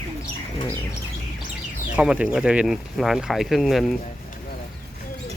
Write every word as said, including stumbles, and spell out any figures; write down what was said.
เออ เข้ามาถึงก็จะเป็นร้านขายเครื่องเงิน